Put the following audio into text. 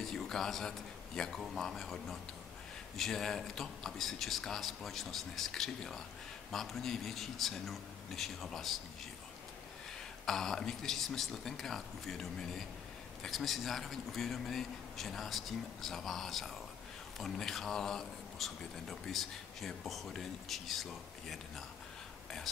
Ukázat, jakou máme hodnotu. Že to, aby se česká společnost neskřivila, má pro něj větší cenu než jeho vlastní život. A my, kteří jsme si to tenkrát uvědomili, tak jsme si zároveň uvědomili, že nás tím zavázal. On nechal po sobě ten dopis, že je pochodeň číslo 1. A já